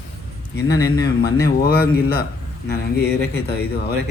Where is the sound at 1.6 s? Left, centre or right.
Left.